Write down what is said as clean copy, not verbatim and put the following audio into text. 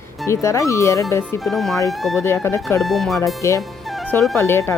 ಈ ಥರ ಈ ಎರಡು ರೆಸಿಪಿನೂ ಮಾಡಿಟ್ಕೋಬೋದು. ಯಾಕಂದರೆ ಕಡುಬು ಮಾಡೋಕ್ಕೆ ಸ್ವಲ್ಪ ಲೇಟ್.